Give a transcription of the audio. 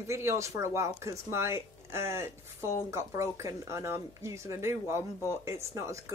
Videos for a while because my phone got broken and I'm using a new one, but it's not as good.